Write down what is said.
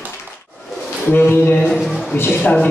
വേദിയിലെ വിശിഷ്ടാതിഥി.